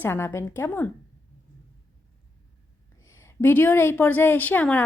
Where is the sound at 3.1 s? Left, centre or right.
Left.